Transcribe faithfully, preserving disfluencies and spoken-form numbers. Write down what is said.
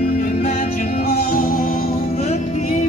Imagine all the people.